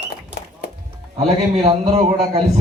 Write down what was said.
అలాగే మీరందరూ కూడా కలిసి.